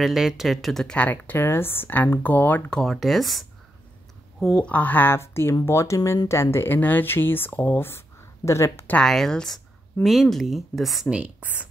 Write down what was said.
Related to the characters and god, goddess who have the embodiment and the energies of the reptiles, mainly the snakes.